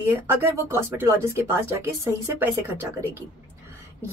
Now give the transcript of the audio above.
अगर वो कॉस्मेटोलॉजिस्ट के पास जाके सही से पैसे खर्चा करेगी।